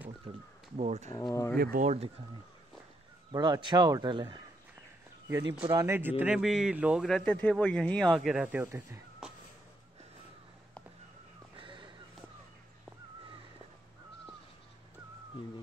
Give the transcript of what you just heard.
Hotel board, और ये board दिखाएं, बड़ा अच्छा होटल है। यानी पुराने जितने भी लोग रहते थे वो यहीं आके रहते होते थे।